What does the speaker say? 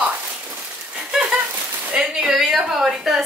Es mi bebida favorita de